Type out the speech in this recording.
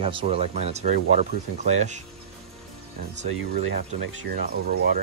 You have soil like mine that's very waterproof and clayish, and so you really have to make sure you're not overwatering.